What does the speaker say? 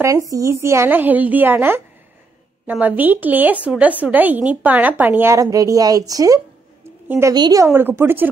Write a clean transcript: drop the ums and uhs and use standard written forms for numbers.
Friends, ஈஸியான ஹெல்த்தியான நம்ம வீட்லேயே சுட சுட இனிப்பான பணியாரம் ரெடி ஆயிடுச்சு. இந்த வீடியோ உங்களுக்கு பிடிச்சிருக்கும்.